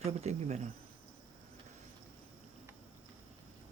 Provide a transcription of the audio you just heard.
탭을 당기면은.